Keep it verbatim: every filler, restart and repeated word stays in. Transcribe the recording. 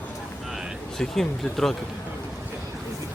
З яким, блядь, років?